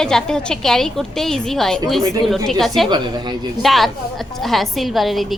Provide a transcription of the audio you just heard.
যাতে হচ্ছে ক্যারি করতে ইজি হয় উইলসগুলো, ঠিক আছে? হ্যাঁ, সিলভারের। এদিক।